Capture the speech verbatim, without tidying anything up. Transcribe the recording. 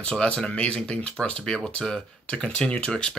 And so that's an amazing thing for us to be able to, to continue to expand.